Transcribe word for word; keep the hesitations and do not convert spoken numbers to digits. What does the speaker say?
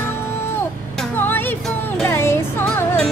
Khói phun đầy xóa.